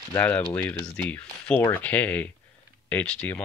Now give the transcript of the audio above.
That, I believe, is the 4K HDMI.